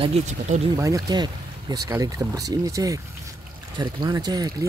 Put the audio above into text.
Lagi, siapa tahu ini banyak, Cek. Biar sekalian kita bersihin ya, Cek. Cari kemana, Cek? Lihat.